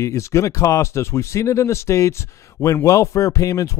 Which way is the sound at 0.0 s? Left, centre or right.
Left.